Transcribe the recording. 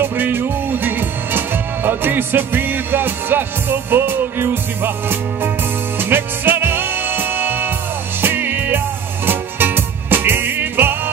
Dobri ljudi, a ti se pitaš zašto Bog uzima. Nek sanacija i.